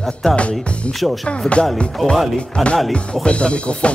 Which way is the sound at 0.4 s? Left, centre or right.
Left.